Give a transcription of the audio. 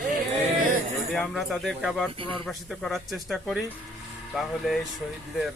যদি আমরা তাদেরকে আবার পুনর্বাসিত করার চেষ্টা করি, তাহলে এই শহীদদের।